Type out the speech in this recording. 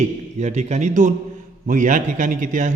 1, या ठिकाणी 2. मग या ठिकाणी किती आहे?